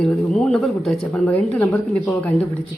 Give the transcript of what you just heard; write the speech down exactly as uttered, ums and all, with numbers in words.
இருபது. மூணு நம்பர் கொடுத்தாச்சு. அப்போ நம்ம ரெண்டு நம்பருக்கு மீப்போவை கண்டுபிடிச்சி.